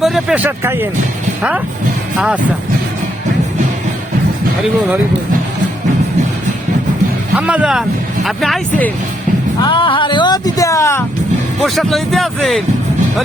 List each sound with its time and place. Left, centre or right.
0.0 s speech: centre
7.3 s speech: centre
9.6 s speech: left
11.6 s speech: centre